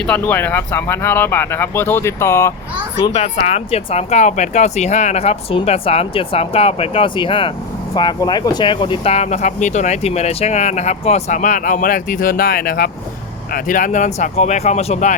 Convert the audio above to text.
จิตอลด้วยนะครับ 3,500 บาทนะครับ เบอร์โทรติดต่อ 0837398945 นะครับ 0837398945 ฝากกดไลค์กดแชร์กดติดตามนะครับ มีตัวไหนที่ไม่ได้ใช้งานนะครับ ก็สามารถเอามาแลกตีเทิร์นได้นะครับ ที่ร้านนรันศักดิ์ก็แวะเข้ามาชมได้